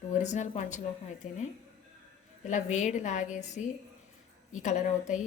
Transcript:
Original పంచలోహం అయితేనే ఇలా వేడి లాగేసి ఈ కలర్ అవుతాయి.